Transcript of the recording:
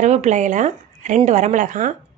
கருவேப்பிலையில் 2 வரமிளகாய்.